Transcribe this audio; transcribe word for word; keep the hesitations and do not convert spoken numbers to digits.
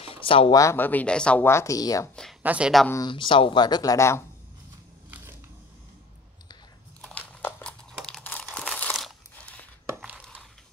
Sâu quá, bởi vì để sâu quá thì nó sẽ đâm sâu và rất là đau.